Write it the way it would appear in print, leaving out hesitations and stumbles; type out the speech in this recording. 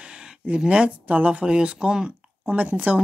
البنات تهلاو في ريوسكم وما تنساو.